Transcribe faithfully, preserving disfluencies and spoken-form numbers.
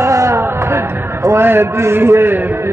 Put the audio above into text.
وبه.